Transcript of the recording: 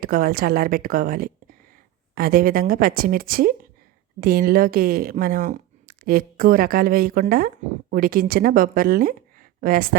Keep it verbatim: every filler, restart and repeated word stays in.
పెట్టుకోవాలి, చల్లారబెట్టుకోవాలి. అదేవిధంగా పచ్చిమిర్చి దీనిలోకి మనం ఎక్కువ రకాలు వేయకుండా ఉడికించిన బొబ్బర్లని వేస్తాను.